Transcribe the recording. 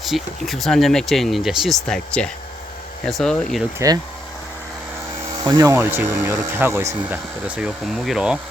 규산염 액제인 이제 시스타 액제 해서 이렇게 혼용을 지금 이렇게 하고 있습니다. 그래서 요 분무기로.